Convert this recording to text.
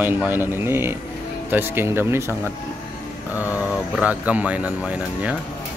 Main-mainan ini Toys Kingdom ini sangat beragam mainan-mainannya.